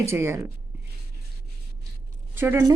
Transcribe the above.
చేయాలి. చూడండి.